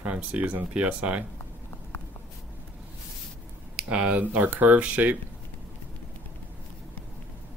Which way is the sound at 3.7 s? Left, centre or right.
Centre.